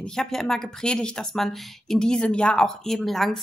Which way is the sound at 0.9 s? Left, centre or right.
Left.